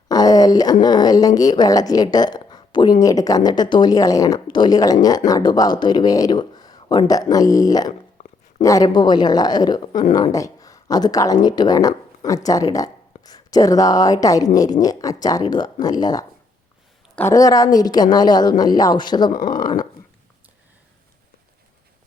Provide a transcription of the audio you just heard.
അല്ലെങ്കിൽ വെള്ളത്തിലിട്ട് പുഴുങ്ങിയെടുക്കുക. എന്നിട്ട് തൊലി കളയണം. തൊലി കളഞ്ഞ് നടുഭാഗത്തൊരു വേര് ഉണ്ട്, നല്ല ഞരമ്പ് പോലെയുള്ള ഒരു ഒരെണ്ണമുണ്ടേ, അത് കളഞ്ഞിട്ട് വേണം അച്ചാറിടാൻ. ചെറുതായിട്ട് അരിഞ്ഞരിഞ്ഞ് അച്ചാറിടുക, നല്ലതാണ്. കറുകറാന്നിരിക്കും, എന്നാലും അത് നല്ല ഔഷധമാണ്.